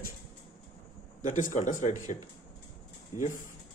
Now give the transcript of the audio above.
That is called as write ahead. If